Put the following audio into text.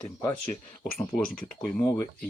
Тим паче основоположників такої мови.